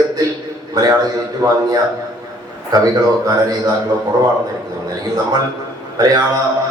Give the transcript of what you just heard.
മലയാളം ഏറ്റുവാങ്ങിയ കവികളോ ഗാനരചയിതാക്കളോ കുറവാണെന്ന് എനിക്ക് തോന്നുന്നു. അല്ലെങ്കിൽ നമ്മൾ മലയാള